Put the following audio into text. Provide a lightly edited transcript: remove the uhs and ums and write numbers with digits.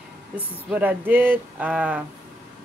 This is what I did. I